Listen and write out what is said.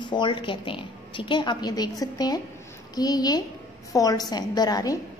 Fault कहते हैं। ठीक है, आप ये देख सकते हैं कि ये फॉल्ट्स हैं, दरारें।